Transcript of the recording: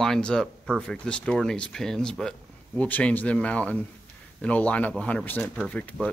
Lines up perfect. This door needs pins, but we'll change them out and it'll line up 100% perfect. But